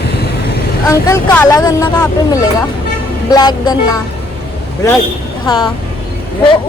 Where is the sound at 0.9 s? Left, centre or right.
Centre.